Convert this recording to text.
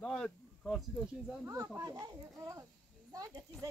نه، کارتی داشتین زنگ بزن تا بیام.